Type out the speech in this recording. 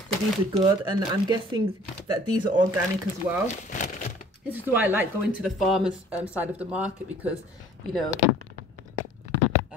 So these are good, and I'm guessing that these are organic as well. This is why I like going to the farmers side of the market, because, you know,